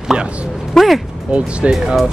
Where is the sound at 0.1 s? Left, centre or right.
Right.